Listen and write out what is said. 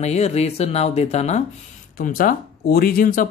नाही आहे. रेचं नाव देताना तुमचा ओरिजिनचा.